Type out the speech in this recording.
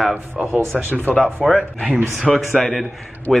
Have a whole session filled out for it. I am so excited with